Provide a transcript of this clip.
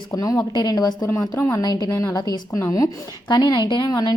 తీసుకున్నాం. ఒకటి రెండు వస్తువులు మాత్రం 199 అలా తీసుకున్నాము. కానీ 99 199.